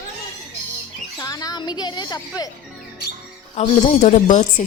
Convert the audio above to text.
சானா அமைதியாரு, தப்பு. அவ்வளோதான் இதோட பேர்ட்ஸ்.